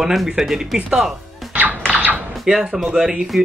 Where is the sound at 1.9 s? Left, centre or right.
Right.